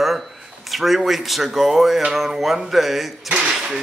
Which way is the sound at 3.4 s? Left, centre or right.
Centre.